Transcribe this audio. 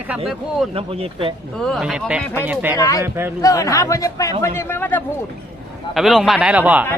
คำไปคูณ น้ำพ่อใหญ่แปะ เออ พ่อใหญ่แปะ พ่อใหญ่แปะ เอิ้นหาพ่อใหญ่แปะ พ่อใหญ่แม่มาแต่พูด เอาไปลงบ้านไหนล่ะพ่อ